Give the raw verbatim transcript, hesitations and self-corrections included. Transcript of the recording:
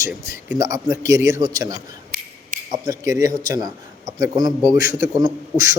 কিন্তু আপনার কেরিয়ার হচ্ছে না, আপনার কেরিয়ার হচ্ছে না, আপনার কোনো ভবিষ্যতে কোনো উৎস।